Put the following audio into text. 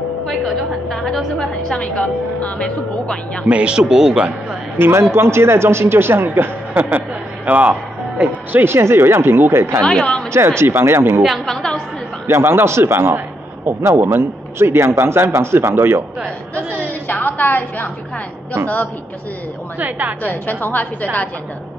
规格就很大，它就是会很像一个美术博物馆一样。美术博物馆。对。你们光接待中心就像一个，对，好不好？哎，所以现在是有样品屋可以看。有啊有啊，现在有几房的样品屋？ 2房到4房。 2房到4房哦。哦，那我们所以2房、3房、4房都有。对，就是想要带学长去看62坪，就是我们最大间对全重划区最大间的。